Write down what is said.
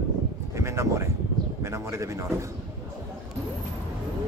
Y me enamoré de Menorca.